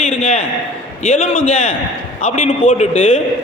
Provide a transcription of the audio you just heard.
இருங்க, எலும்புங்க அப்படின்னு போட்டுட்டு.